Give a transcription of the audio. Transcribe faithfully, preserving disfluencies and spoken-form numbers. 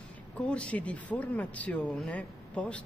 Corsi di formazione post.